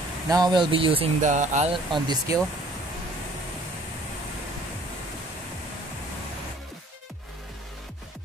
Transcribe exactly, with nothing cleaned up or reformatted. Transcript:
Now we'll be using the A L on this skill.